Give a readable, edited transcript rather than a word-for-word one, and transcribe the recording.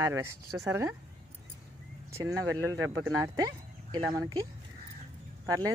Harvest చూసారుగా, చిన్న వెల్లుల్లి రెబ్బకి నాటితే ఇలా మనకి పర్లేదు.